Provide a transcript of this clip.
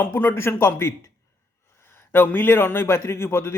সম্পূর্ণ tuition complete. দেখো, মিলের অন্বয় ব্যতিরেকী পদ্ধতি।